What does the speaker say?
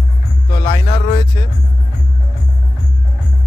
তো লাইনার রয়েছে।